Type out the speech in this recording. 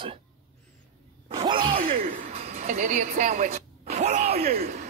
What are you? An idiot sandwich. What are you?